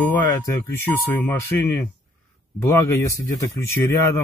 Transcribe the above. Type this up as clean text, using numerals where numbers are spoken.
Забывает ключи в своей машине. Благо, если где-то ключи рядом.